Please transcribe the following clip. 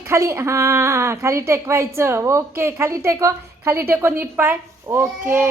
खाली, हां, खाली टेकवायचं. ओके, खाली टेको, खाली टेको, नीट पाय. ओके.